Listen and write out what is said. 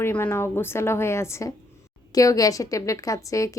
পরিমাণে অগুছালো হয়ে আছে। কেউ গ্যাসের ট্যাবলেট খাচ্ছে,